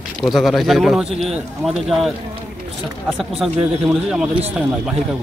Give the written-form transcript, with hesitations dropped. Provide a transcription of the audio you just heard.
কোথাকার আছে? এবার মনে হচ্ছে যে আমাদের যা আশাক পোশাক দিয়ে দেখে মনে হচ্ছে যে আমাদের স্থানীয় নয়, বাহিরকার।